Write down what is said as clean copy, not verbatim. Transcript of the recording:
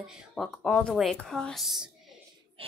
Walk all the way across.